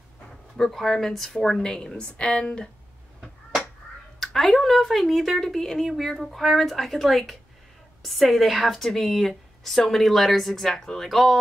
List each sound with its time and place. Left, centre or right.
0.6 s a woman's voice: centre
4.2 s a woman's voice: centre